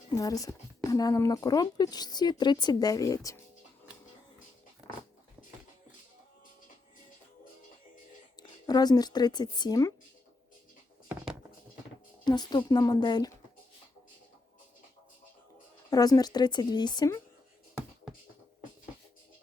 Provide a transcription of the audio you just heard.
Зараз глянемо на коробочці 39. Розмір 37. Наступна модель. Розмір 38.